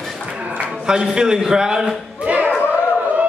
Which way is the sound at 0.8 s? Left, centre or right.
Centre.